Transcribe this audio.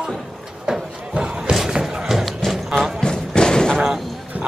Huh?